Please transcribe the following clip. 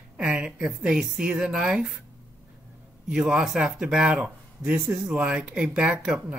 And if they see the knife, you lost half the battle. This is like a backup knife.